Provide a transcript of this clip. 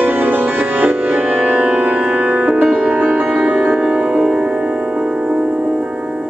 (no speech)